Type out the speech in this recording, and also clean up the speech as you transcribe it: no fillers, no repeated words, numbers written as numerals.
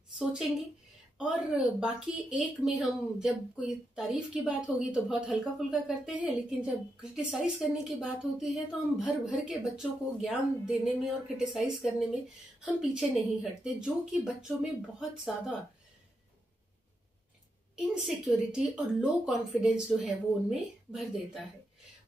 सोचेंगे। और बाकी एक में हम जब कोई तारीफ की बात होगी तो बहुत हल्का फुल्का करते हैं, लेकिन जब क्रिटिसाइज करने की बात होती है तो हम भर भर के बच्चों को ज्ञान देने में और क्रिटिसाइज करने में हम पीछे नहीं हटते, जो कि बच्चों में बहुत ज्यादा इनसिक्योरिटी और लो कॉन्फिडेंस जो है वो उनमें भर देता है।